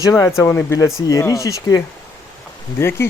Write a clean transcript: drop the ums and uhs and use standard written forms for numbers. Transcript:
Починаються вони біля цієї річечки, в якій